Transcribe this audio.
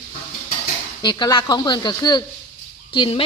เอกลักษณ์ของเพิ่นก็คือ กินไม่